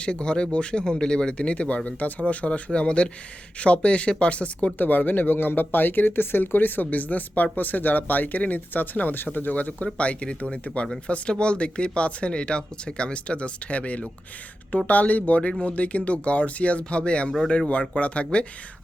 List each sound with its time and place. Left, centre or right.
0.0 s speech: left
4.8 s speech: left